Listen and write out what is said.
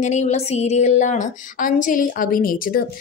ഇങ്ങനെയുള്ള സീരിയലിലാണ് അഞ്ജലി അഭിനയിച്ചത്.